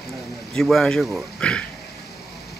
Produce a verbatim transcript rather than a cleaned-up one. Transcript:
Dubois Ranje kò.